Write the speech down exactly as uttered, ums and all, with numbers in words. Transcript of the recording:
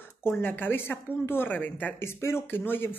Con la cabeza a punto de reventar. Espero que no haya